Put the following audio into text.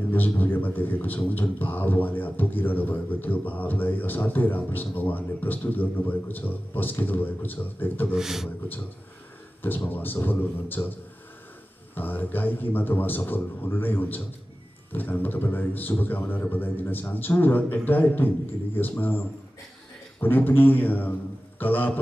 Music भिडियोमा देखेको छौँ, जुन भाव उहाँले बोकिरहनु भएको थियो, भावलाई असाध्यै राम्रोसँग उहाँले प्रस्तुत गर्नुभएको छ, पस्किनु भएको छ, व्यक्त गर्नुभएको छ। त्यसमा उहाँ सफल हुनुहुन्छ र गायकीमा त उहाँ सफल हुनु नै हुन्छ। त्यस कारण म तपाईँलाई शुभकामना र बधाई दिन चाहन्छु र एन्टायर टिम, किनकि यसमा कुनै पनि कला।